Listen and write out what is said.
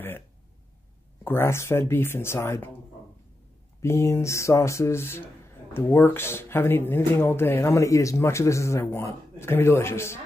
Grass-fed beef inside. Beans, sauces, the works. Haven't eaten anything all day, and I'm going to eat as much of this as I want. It's going to be delicious.